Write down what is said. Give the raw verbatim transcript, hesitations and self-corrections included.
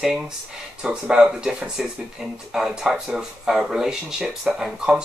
Talks about the differences in uh, types of uh, relationships that and